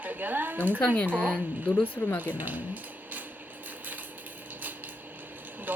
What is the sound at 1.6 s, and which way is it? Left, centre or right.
Speech, left.